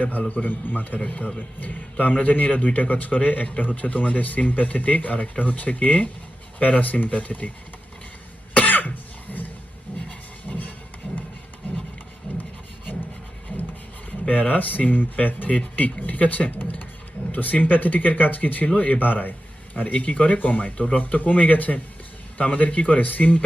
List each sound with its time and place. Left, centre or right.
0.0 s speech: left
8.5 s cough: left
10.5 s music: left
12.4 s a sound: left
14.3 s speech: left
20.0 s speech: left